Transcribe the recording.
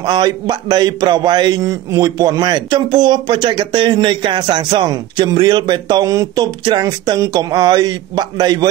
ឲ្យបាក់ដីប្រវែង1000ម៉ែត្រ។ ចំពោះបច្ចេកទេសនៃការសាងសង់ ជំរាលបេតុងទប់ច្រាំងស្ទឹងកុំឲ្យបាក់ដី។